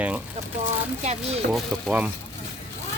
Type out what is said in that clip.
ง กระป๋อมจ้ะพี่ โอ้กระป๋อม